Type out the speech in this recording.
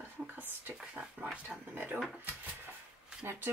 I think I'll stick that right down the middle. Now, do